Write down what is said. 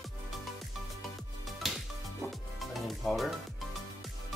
Onion powder.